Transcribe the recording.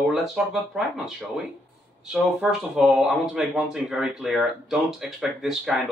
Let's talk about Pride Month, shall we? So first of all, I want to make one thing very clear. Don't expect this kind